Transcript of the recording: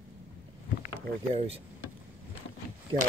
There it goes. Go.